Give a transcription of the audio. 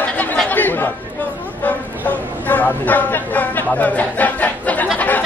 कोई बात नहीं, बाद में देखेंगे, बाद में।